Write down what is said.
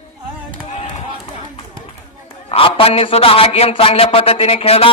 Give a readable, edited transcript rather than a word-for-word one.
आपण सुद्धा हा गेम चांगल्या पद्धतीने खेळला.